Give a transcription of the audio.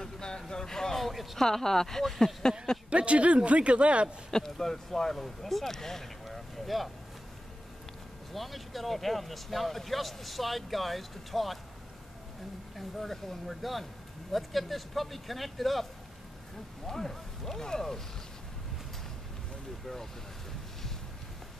Is that a problem? No, it's Ha ha. important as long as you Bet you didn't think of that. I let it slide a little bit. That's not going anywhere. Yeah. As long as you get all four. Go down this far. Now adjust the side guys to taut and vertical, and we're done. Let's get this puppy connected up. Whoa! I need a barrel connector.